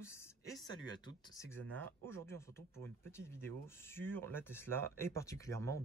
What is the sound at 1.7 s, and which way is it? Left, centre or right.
Speech, centre.